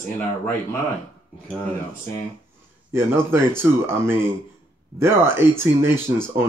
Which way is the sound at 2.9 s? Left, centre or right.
Centre.